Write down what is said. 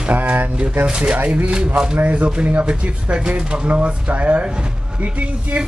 And you can see Ivy, Bhabna is opening up a chips packet. Bhabna was tired. Eating chips.